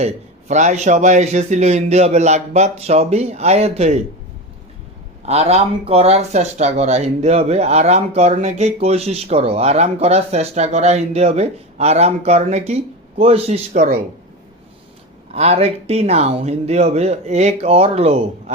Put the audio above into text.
প্রায় সবাই এসেছিল, হিন্দি হবে লাগবাত সবই আয়ে থে। আরাম করার চেষ্টা করা, হিন্দি হবে আরাম করনে কি কোশিশ করো। আরাম করার চেষ্টা করা, হিন্দি হবে আরাম করনে কি কোশিশ করো। আরেকটি নাও, হিন্দি হবে এক অর লো।